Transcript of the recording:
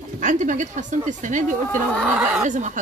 عندي ما جيت حصنت السنة دي قلت لا والله بقى لازم.